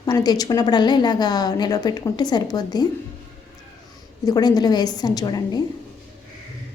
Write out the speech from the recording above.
మనం తెచ్చుకున్నప్పుడల్లా ఇలాగా నిల్వ పెట్టుకుంటే సరిపోద్ది. ఇది కూడా ఇందులో వేస్తాను చూడండి.